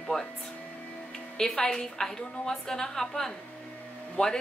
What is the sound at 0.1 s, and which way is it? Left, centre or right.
Speech, centre.